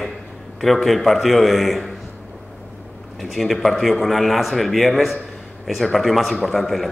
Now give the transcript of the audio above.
Creo que el siguiente partido con Al Nassr el viernes es el partido más importante de la